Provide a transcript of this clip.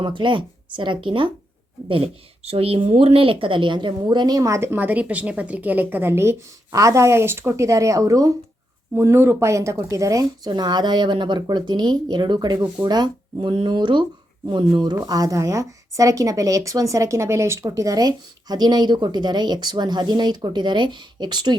ಮಕ್ಕಳೇ, ಸರಕಿನ ಬೆಲೆ. ಸೊ ಈ ಮೂರನೇ ಲೆಕ್ಕದಲ್ಲಿ, ಅಂದರೆ ಮೂರನೇ ಮಾದರಿ ಪ್ರಶ್ನೆ ಪತ್ರಿಕೆಯ ಲೆಕ್ಕದಲ್ಲಿ ಆದಾಯ ಎಷ್ಟು ಕೊಟ್ಟಿದ್ದಾರೆ ಅವರು? 300 ರೂಪಾಯಿ ಅಂತ ಕೊಟ್ಟಿದ್ದಾರೆ. ಸೊ ನಾನು ಆದಾಯವನ್ನು ಬರ್ಕೊಳ್ತೀನಿ. ಎರಡೂ ಕಡೆಗೂ ಕೂಡ 300 300 ಆದಾಯ. ಸರಕಿನ ಬೆಲೆ, X1 ಸರಕಿನ ಬೆಲೆ ಎಷ್ಟು ಕೊಟ್ಟಿದ್ದಾರೆ? 15 ಕೊಟ್ಟಿದ್ದಾರೆ. X1 15 ಕೊಟ್ಟಿದ್ದಾರೆ. X2.